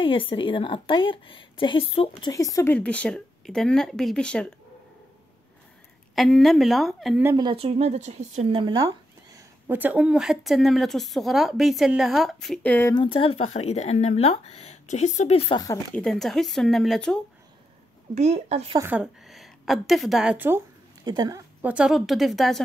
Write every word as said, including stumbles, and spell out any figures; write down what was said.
يسري. إذا الطير تحس تحس بالبشر، إذا بالبشر. النملة، النملة بماذا تحس النملة؟ وتؤم حتى النملة الصغرى بيتا لها في منتهى الفخر. إذا النملة تحس بالفخر، إذا تحس النملة بالفخر. الضفدعة، إذا وترد ضفدعة.